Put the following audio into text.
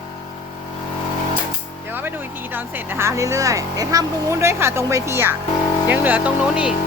เดี๋ยวว่าไปดูอีกทีตอนเสร็จนะคะเรื่อยๆ เดี๋ยวทำตรงนู้นด้วยค่ะ ตรงเวทีอ่ะ ยังเหลือตรงนู้นอีก